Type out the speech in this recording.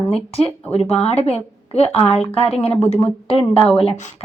വന്നിട്ട് ഒരുപാട് പേർക്ക് ആൾക്കാരിങ്ങനെ ബുദ്ധിമുട്ട് ഉണ്ടാവുമല്ലേ.